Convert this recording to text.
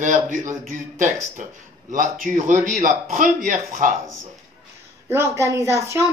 Verbe du texte. Là, tu relis la première phrase. L'organisation.